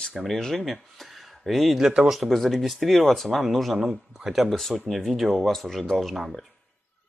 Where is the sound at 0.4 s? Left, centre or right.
Centre.